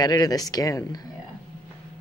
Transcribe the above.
Better to the skin. Yeah.